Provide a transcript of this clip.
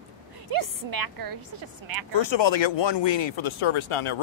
You smacker. You're such a smacker. First of all, they get one weenie for the service down there.